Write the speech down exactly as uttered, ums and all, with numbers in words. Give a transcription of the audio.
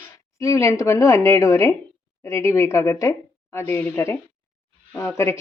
Sleeve length ಬಂದು ಹನ್ನೆರಡೂವರೆ ready ಬೇಕಾಗತ್ತೆ, ಅದು ಹೇಳಿದ್ದಾರೆ. ಕರೆಕ್ಷನ್.